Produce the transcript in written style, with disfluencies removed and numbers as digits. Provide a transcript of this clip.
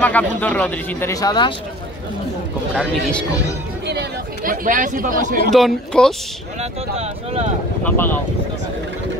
Maca.rodris, interesadas? Comprar mi disco. Voy a ver si puedo conseguir. Don Cos. Hola, Totas, hola. No han pagado.